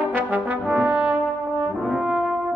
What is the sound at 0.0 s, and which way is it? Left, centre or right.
Brass instrument, right.